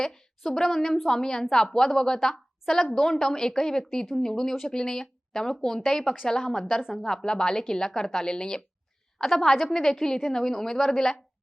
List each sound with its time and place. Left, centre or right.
0.0 s a woman's voice: centre
9.1 s speech: centre